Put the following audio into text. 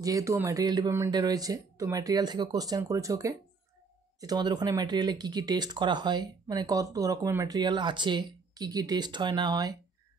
যেহেতু ও ম্যাটেরিয়াল ডিপার্টমেন্টে রয়েছে, তো ম্যাটেরিয়াল থেকে কোশ্চেন করেছে ওকে যে তোমাদের ওখানে ম্যাটেরিয়ালে কী কী টেস্ট করা হয়, মানে কত রকমের ম্যাটেরিয়াল আছে, কী কী টেস্ট হয় না হয়।